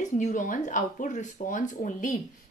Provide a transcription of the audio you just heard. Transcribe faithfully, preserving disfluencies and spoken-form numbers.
Neurons output response only.